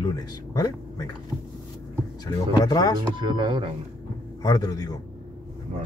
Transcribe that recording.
Lunes, ¿vale? Venga. Salimos para atrás. ¿Sabemos si es la hora o no? Ahora te lo digo. Vale.